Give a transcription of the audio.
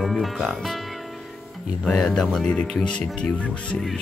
O meu caso. E não é da maneira que eu incentivo vocês.